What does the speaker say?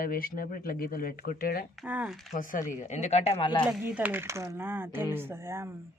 వేసినప్పుడు ఇట్లా గీతలు పెట్టుకుంటే వస్తుంది ఇక. ఎందుకంటే మళ్ళీ ఇట్లా గీతలు పెట్టుకోవాలనా, తెలుస్తుందా?